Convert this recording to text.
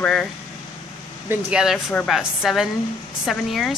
We've been together for about seven years.